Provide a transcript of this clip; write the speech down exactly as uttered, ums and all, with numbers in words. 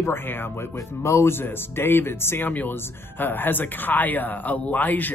Abraham, with, with Moses, David, Samuel, uh, Hezekiah, Elijah.